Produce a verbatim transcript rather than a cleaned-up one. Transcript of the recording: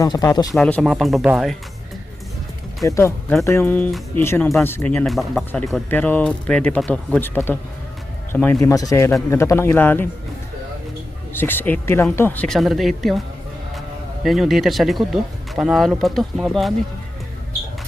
Sapatos, lalo sa mga pangbabae. Ito, ganito yung issue ng Vans, ganyan nagbakbak sa likod. Pero pwede pa to, goods pa to. Sa mga hindi masaselan. Ganda pa ng ilalim. six eighty lang to, six hundred eighty oh. Yan yung detail sa likod oh. Panalo pa to mga buddy.